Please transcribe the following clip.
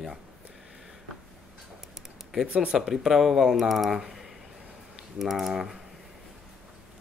Keď som sa pripravoval na